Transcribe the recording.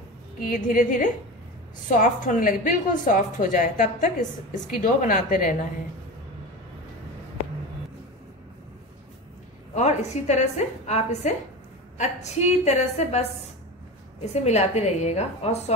कि ये धीरे धीरे सॉफ्ट होने लगे, बिल्कुल सॉफ्ट हो जाए, तब तक इसकी डो बनाते रहना है। और इसी तरह से आप इसे अच्छी तरह से बस इसे मिलाते रहिएगा और।